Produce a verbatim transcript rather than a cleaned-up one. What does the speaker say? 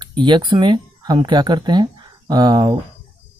x में हम क्या करते हैं, आ,